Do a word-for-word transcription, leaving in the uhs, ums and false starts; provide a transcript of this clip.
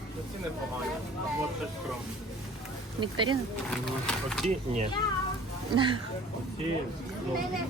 Оці непогані. двадцять шість крон. Нектарини? Оці ні. Оці, ну,